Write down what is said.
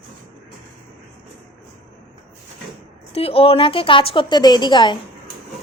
তুই ওনাকে কাজ করতে দে, এদিকে আয়।